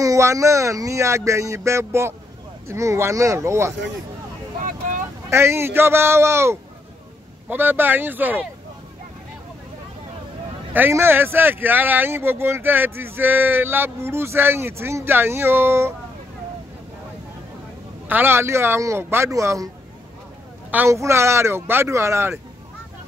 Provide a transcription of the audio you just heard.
Wa náà ní agbẹ̀yìn bẹ́ bọ́, inú wa náà ló wà. Ẹ̀yin ìjọba wa o, mo fẹ́ bá yín sọ̀rọ̀. Ẹ̀yin náà ẹ ṣẹ́ẹ̀kì ara yín, gbogbo ń tẹ́ ẹ ti ṣe láburú sẹ́yìn tí ń jà yín o. Aráalé ahun ọ̀gbádùn ahun, ahun fúnra ara rẹ̀ ọ̀gbádùn ara rẹ̀.